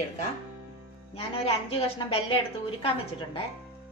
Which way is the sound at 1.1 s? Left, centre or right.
Left.